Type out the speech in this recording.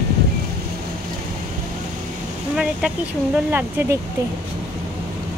আমার এটা কি সুন্দর লাগছে দেখতে।